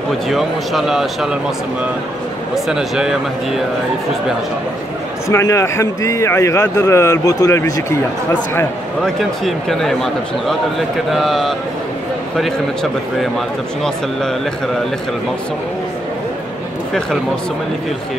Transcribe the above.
بوديوم، وان شاء الله الموسم والسنة الجاية مهدي يفوز بها ان شاء الله. سمعنا حمدي غيغادر البطولة البلجيكيه، هل صحيح؟ والله كانت في إمكانية معناتها باش نغادر، لكن فريقي متشبث بيا معناتها باش نواصل لآخر الموسم، وفي آخر الموسم اللي فيه الخير.